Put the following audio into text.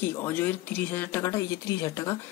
কি অজয়ের 30,000 টাকাটা, এই যে 30,000 টাকা।